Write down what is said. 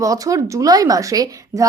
বছর জুলাই মাসে।